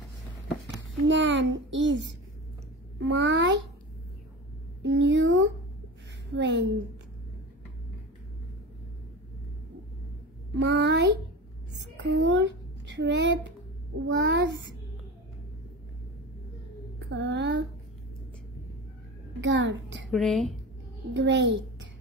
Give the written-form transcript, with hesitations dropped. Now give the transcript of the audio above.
Nan is my new friend. My school trip was great. Great.